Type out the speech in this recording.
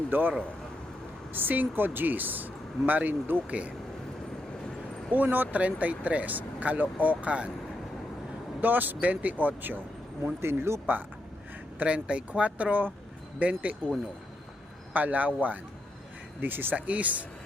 Mindoro, 5 Gs, Marinduque, 1.33, Caloocan, 2.28, Muntinlupa, 34.21, Palawan, 16.